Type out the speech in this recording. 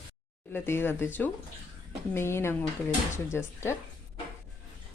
തീ കത്തിച്ചു, മീൻ അങ്ങോട്ട് വെച്ചു ജസ്റ്റ്.